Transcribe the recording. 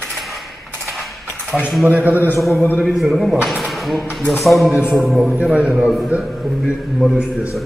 Kaç numaraya kadar yasak olmadığını bilmiyorum ama bu yasal mı diye sordum alırken aynen abi de. Bunun bir numara üstü yasak.